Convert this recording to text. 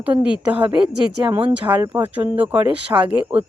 মতন দিতে হবে, যে যেমন ঝাল পছন্দ করে শাকে।